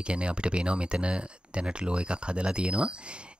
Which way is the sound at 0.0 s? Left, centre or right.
Right.